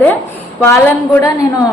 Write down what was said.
వాళ్ళని కూడా నేను.